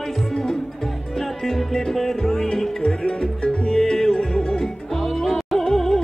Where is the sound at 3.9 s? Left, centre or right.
Centre.